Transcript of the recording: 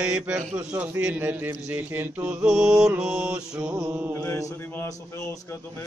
Υπέρ του σωθήναι την ψυχήν του δούλου σου. Ελέησον ημάς ο Θεός κατά το.